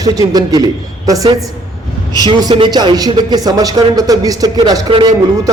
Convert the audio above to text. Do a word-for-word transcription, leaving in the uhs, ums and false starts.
चिंतन केले. तसेच शिवसेनेच्या ऐंशी टक्के समाजकारण तथा वीस टक्के राजकारण या मूलभूत.